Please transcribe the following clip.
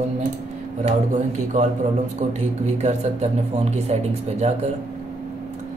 में और आउटगोइंग की कॉल प्रॉब्लम्स को ठीक भी कर सकते हैं अपने फ़ोन की सेटिंग्स पे जाकर।